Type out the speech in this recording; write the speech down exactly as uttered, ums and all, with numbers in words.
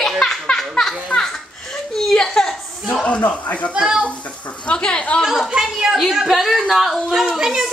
Yes. No, oh no, I got perfect. That's perfect. Okay, um, Jalapeno, you better not lose.